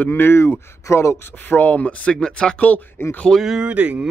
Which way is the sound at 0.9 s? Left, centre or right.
Left.